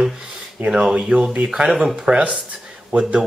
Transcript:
You know, you'll be kind of impressed with the